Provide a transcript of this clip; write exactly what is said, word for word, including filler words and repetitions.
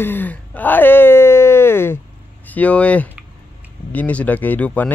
Ae, sio eh. Gini sudah kehidupan.